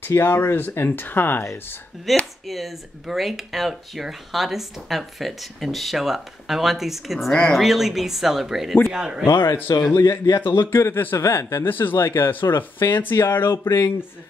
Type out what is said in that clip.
Tiaras and ties. This is break out your hottest outfit and show up. I want these kids to really be celebrated. Got it right. All right, so you have to look good at this event. And this is like a sort of fancy art opening.